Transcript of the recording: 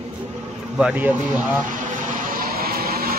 बारी अभी यहाँ।